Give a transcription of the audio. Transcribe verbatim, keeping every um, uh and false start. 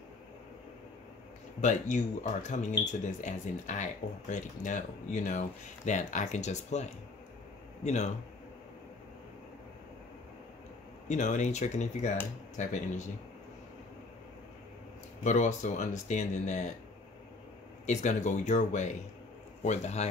But you are coming into this as in, I already know, you know, that I can just play, you know. You know, it ain't tricking if you got it type of energy. But also understanding that it's gonna go your way or the highway.